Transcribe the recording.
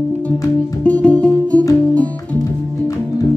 (no speech)